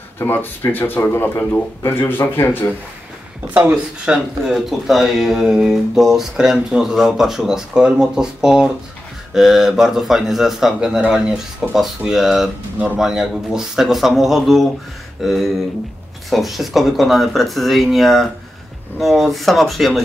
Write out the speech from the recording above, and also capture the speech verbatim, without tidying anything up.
Temat spięcia całego napędu będzie już zamknięty. No, cały sprzęt tutaj do skrętu no to zaopatrzył nas Koel Motorsport. Bardzo fajny zestaw, generalnie wszystko pasuje normalnie, jakby było z tego samochodu. Co wszystko wykonane precyzyjnie. No, sama przyjemność.